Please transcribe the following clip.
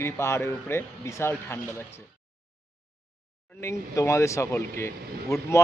পাহাড়ের উপরে বিশাল ঠান্ডা লাগছে। মর্নিং তোমাদের সকলকে, গুড।